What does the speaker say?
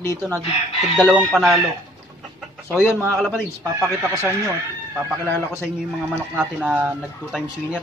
Dito na tig dalawang panalo. So yun mga kalapatids, papakita ko sa inyo, papakilala ko sa inyo yung mga manok natin na nag 2 times winner.